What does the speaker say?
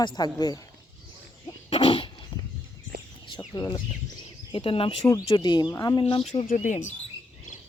মাস থাকবে। সকালবেলা। এটার নাম সূর্য ডিম, আমের নাম সূর্য ডিম।